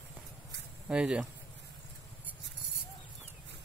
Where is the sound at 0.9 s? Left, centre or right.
Centre.